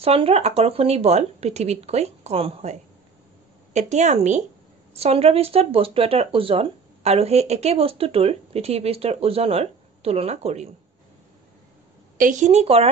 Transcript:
চন্দ্ৰৰ আকৰ্ষণী বল পৃথিৱীতকৈ কম হয়। এতিয়া আমি চন্দ্ৰপৃষ্ঠত বস্তু এটাৰ ওজন আৰু সেই একে বস্তুটোৰ পৃথিৱী পৃষ্ঠৰ ওজনৰ তুলনা কৰিম। এইখিনি কৰাৰ।